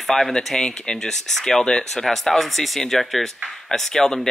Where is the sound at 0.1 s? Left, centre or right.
Centre.